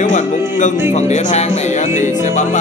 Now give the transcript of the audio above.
Nếu mình muốn ngưng phần đĩa than này thì sẽ bấm.